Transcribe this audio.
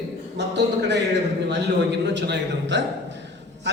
ಮತ್ತೊಂದು ಕಡೆ ಹೇಳಿದ್ರು, ನೀವು ಅಲ್ಲಿ ಹೋಗಿ ಇನ್ನೂ ಚೆನ್ನಾಗಿದೆ ಅಂತ.